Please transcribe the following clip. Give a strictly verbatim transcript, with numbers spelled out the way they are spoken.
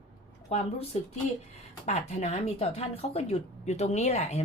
ความรู้สึกที่ปรารถนามีต่อท่านเขาก็หยุดอยู่ตรงนี้แหละเห็น